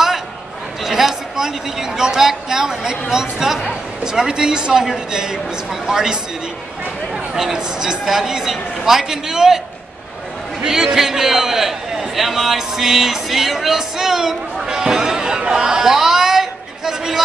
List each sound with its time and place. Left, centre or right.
0.8 s a man's voice: centre
7.3 s a man's voice: centre
10.6 s a man's voice: centre